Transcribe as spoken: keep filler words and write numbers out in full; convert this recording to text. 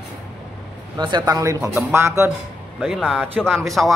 Nó sẽ tăng lên khoảng tầm ba cân. Đấy là trước ăn với sau ăn.